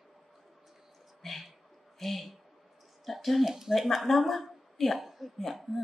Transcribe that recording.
នេះហេដាក់ចុះនេះវែកម៉ាក់ម្ដងមកនេះនេះ។